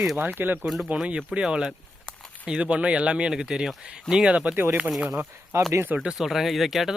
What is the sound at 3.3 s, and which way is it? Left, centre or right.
Speech, centre.